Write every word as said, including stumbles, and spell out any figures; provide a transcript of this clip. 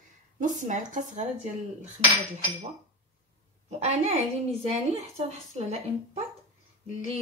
نص معلقه صغيرة ديال الخميره ديال الحلوة. وأنا على ميزاني حتى نحصل على une pâte اللي.